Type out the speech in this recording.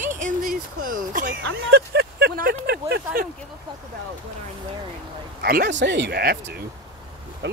Ain't in these clothes. Like, I'm not. When I'm in the woods, I don't give a fuck about what I'm wearing. Like, I'm not saying you have to.